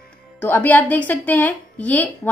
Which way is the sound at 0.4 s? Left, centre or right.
Left.